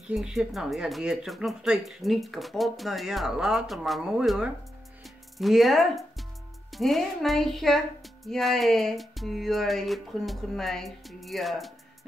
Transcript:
Zit nou, ja, die heeft ook nog steeds niet kapot. Nou ja, later maar mooi hoor. Ja? Hé, meisje? Ja, hé. Ja, je hebt genoeg een meisje, ja.